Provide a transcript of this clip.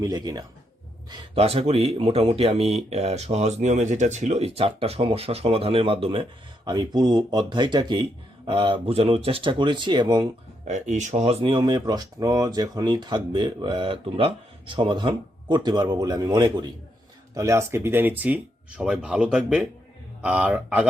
মিলে কিনা। তো আশা করি মোটামুটি আমি সহজ নিয়মে যেটা ছিল এই চারটা সমস্যা সমাধানের মাধ্যমে আমি পুরো অধ্যায়টাকেই বোঝানোর চেষ্টা করেছি এবং এই সহজ নিয়মে প্রশ্ন যখনই থাকবে তোমরা সমাধান করতে পারবো বলে আমি মনে করি। তাহলে আজকে বিদায় নিচ্ছি, সবাই ভালো থাকবে। আর আগামী।